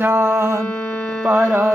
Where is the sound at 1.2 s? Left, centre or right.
Right.